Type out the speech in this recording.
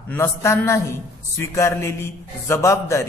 नसतानाही स्वीकारलेली जबाबदारी.